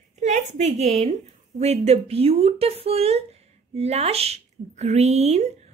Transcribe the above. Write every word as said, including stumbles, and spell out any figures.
Let's begin with the beautiful lush green.